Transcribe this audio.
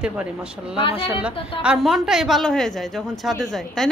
পারি। মাশাআল্লাহ মাশাআল্লাহ। আর মনটাই ভালো হয়ে যায় যখন ছাদে যায়, তাই না?